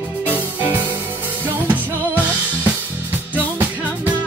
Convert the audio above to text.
Don't show up, don't come out.